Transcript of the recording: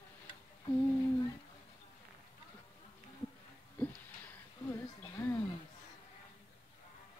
Ooh, this is nice.